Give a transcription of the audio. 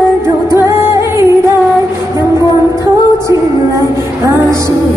柔对待，阳光透进来，把心。